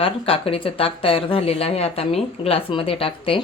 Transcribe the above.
काकडीचं ताक तयार झालेलं आहे. आता मी ग्लासमध्ये टाकते.